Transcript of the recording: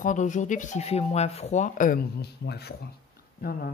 Prendre aujourd'hui parce qu'il fait moins froid. Moins froid. Non, non.